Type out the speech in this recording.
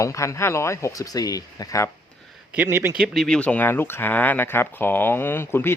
2564 นะครับ คลิปนี้เป็นคลิปรีวิวส่งงานลูกค้านะครับของคุณพี่